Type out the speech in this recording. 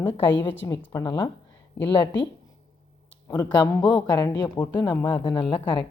கை வச்சு மிக்ஸ் பண்ணலாம், இல்லாட்டி ஒரு கம்போ கரண்டியோ போட்டு நம்ம அதை நல்லா.